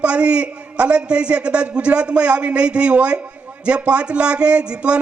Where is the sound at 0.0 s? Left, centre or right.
Right.